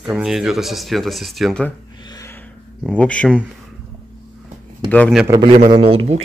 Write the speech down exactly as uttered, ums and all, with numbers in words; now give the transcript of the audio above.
Ко мне идет ассистент ассистента. В общем, давняя проблема на ноутбуке.